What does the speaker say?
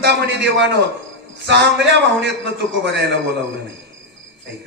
चिंतामणी देवानं चांगल्या भावनेतनं तुकोबारायाला बोलावलं नाही. ऐका.